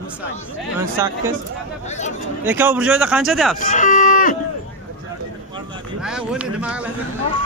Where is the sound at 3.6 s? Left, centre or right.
Left.